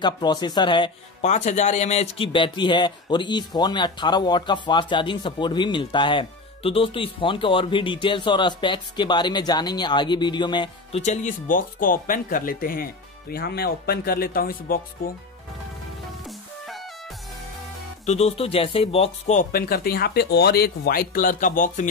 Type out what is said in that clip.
का प्रोसेसर है, 5000 mAh की बैटरी है और इस फोन में 18 वाट का fast charging support भी मिलता है। तो दोस्तों इस फोन के और भी डिटेल्स और स्पेक्स के बारे में जानेंगे आगे वीडियो में। तो चलिए इस बॉक्स को ओपन कर लेते हैं। तो यहाँ मैं ओपन कर लेता हूँ इस बॉक्स को। तो दोस्तों जैसे ही बॉक्स को ओपन करते हैं यहाँ पे और एक व्हाइट कलर का बॉक्स।